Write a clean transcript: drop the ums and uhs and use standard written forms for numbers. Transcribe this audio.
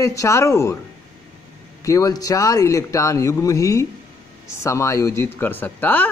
चारों ओर केवल 4 इलेक्ट्रॉन युग्म ही समायोजित कर सकता।